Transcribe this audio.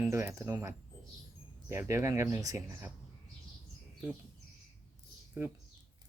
โดยอัตโนมัติ แบบเดียวกันกับ1เส้นนะครับ ปึ๊บ ปึ๊บ